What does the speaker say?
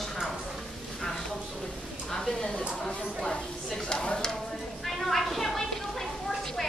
I've been in this classroom for like 6 hours already. I know, I can't wait to go play Foursquare.